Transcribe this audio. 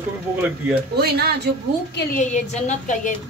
को भी भूख लगती है। वही ना, जो भूख के लिए ये जन्नत का ये।